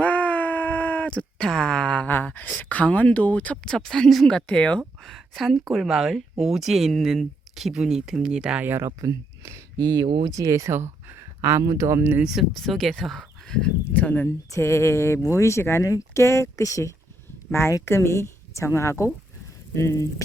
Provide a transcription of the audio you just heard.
와, 좋다. 강원도 첩첩 산중 같아요. 산골 마을 오지에 있는 기분이 듭니다, 여러분. 이 오지에서 아무도 없는 숲 속에서 저는 제 무의 시간을 깨끗이 말끔히 정하고.